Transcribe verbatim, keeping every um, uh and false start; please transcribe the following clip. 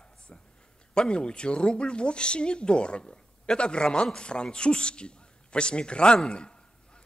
Помилуйте, рубль вовсе недорого. Это аграмант французский, восьмигранный.